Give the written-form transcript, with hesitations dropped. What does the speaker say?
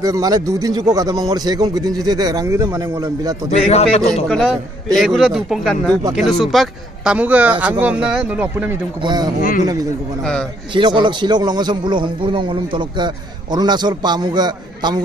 Mane dudin juko kadamang ngolu sékom gídin juko dé érang dé mane ngolu émpila todin. Pegu kolo, Pegu do dupong kanna. Kintu supak Tamuk angom na nolu opíném idungkubo. Opíném idungkubo na. Silok longé som bulu sompurno ngolum tolokké Arunachal Pamugé Tamuk.